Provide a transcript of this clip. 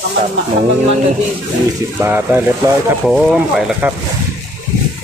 ตับหมู20 บาทได้เรียบร้อยครับผมไปแล้วครับ